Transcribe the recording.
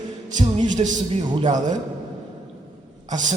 Цілу ніч десь собі гуляли, а